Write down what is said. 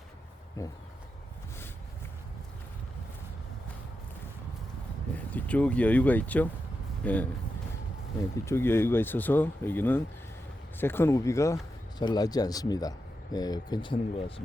예, 뒤쪽이 여유가 있죠. 예, 뒤쪽이 여유가 있어서 여기는 세컨 우비가 잘 나지 않습니다. 예, 괜찮은 것 같습니다.